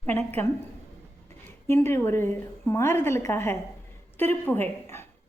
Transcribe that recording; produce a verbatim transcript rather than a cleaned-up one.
வணக்கம். இன்று ஒரு மாறுதலுக்காக திருப்புகழ்.